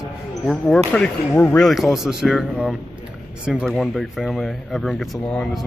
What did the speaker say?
We're really close this year. Seems like one big family. Everyone gets along. There's